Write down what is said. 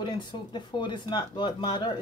In soup, the food is not what matter.